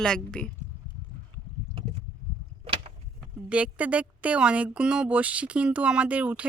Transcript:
লাগবে। দেখতে দেখতে অনেকগুলো বড়শি কিন্তু আমাদের উঠে।